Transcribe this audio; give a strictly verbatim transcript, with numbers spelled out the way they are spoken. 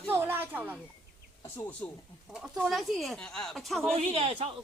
စိုးလားခြောက်လား။ အဆူအဆူ အစိုးလည်းရှိတယ်အချောက် ကုန်ရှိတယ်ခြောက်။